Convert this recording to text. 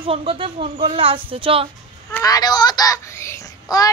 Phone করতে phone করলে আসছে, চ। আরে ও তো।